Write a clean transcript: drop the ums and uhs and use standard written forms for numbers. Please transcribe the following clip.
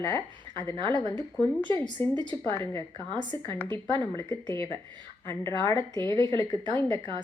அதனால் வந்து கொஞ்சம் சிந்திச்சு பாருங்கள். காசு கண்டிப்பாக நம்மளுக்கு தேவை. அன்றாட தேவைகளுக்கு தான் இந்த காசு.